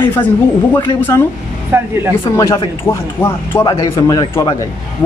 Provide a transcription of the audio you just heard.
Vwazin, ou poko wè klè pou sa non? Sa l ye la? Yo fè m manje avèk 3 bagay, yo fè m manje avèk 3 bagay.